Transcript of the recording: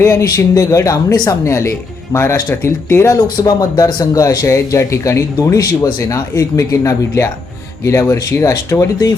आणि शिंदे गट आमने सामने आले. महाराष्ट्रातील 13 लोकसभा मतदारसंघ असे आहेत ज्या ठिकाणी दोन्ही शिवसेना एकमेकींना भिडल्या. गेल्या वर्षी राष्ट्रवादीतही.